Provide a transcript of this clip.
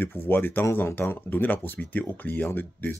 De pouvoir de temps en temps donner la possibilité aux clients de